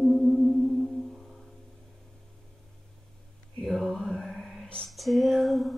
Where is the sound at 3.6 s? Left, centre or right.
Centre.